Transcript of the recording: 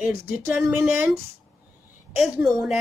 Its determinants is known